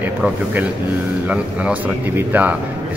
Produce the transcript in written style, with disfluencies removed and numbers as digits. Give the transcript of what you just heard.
È proprio che la nostra attività è